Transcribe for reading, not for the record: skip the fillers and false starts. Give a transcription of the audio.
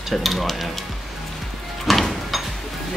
Take them right out.